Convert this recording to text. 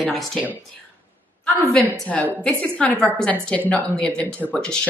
Nice too. And Vimto. This is kind of representative not only of Vimto, but just